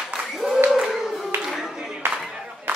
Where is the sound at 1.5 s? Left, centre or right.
Centre.